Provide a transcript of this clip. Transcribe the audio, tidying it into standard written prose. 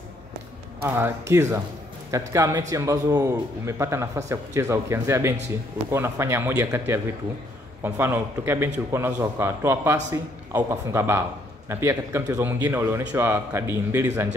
Kiza, katika mechi ambazo umepata nafasi ya kucheza ukianzia benchi, ulikuwa unafanya moja kati ya vitu. Kwa mfano, kutokea benchi ulikuwa unaweza ukatoa pasi au ukafunga bao, na pia katika mchezo mwingine ulionyeshwa kadi mbili za njano.